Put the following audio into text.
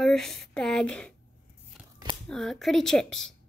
Bag Critty Chips.